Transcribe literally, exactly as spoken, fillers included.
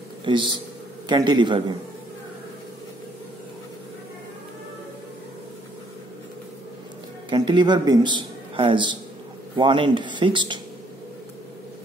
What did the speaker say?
Is cantilever beam. Cantilever beams has one end fixed.